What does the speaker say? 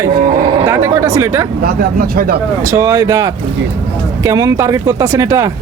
দাঁতে কয়টা ছিল এটা? দাঁতে আপনার 6 দাঁত। 6 দাঁত। কেমন টার্গেট করতেছেন এটা?